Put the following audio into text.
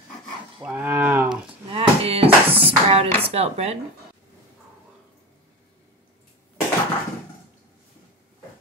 Wow. That is sprouted spelt bread.